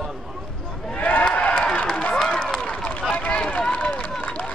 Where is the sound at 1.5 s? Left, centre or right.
Left.